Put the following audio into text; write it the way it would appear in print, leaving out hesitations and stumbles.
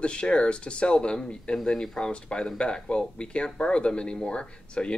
The shares to sell them, and then you promise to buy them back. Well, we can't borrow them anymore, so you